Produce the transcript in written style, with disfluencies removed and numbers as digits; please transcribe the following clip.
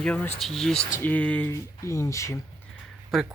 Наявності є і інші.